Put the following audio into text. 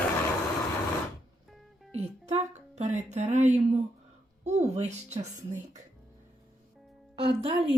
І так перетираємо увесь часник. А далі.